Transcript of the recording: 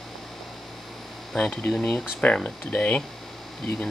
Plan to do a new experiment today. As you can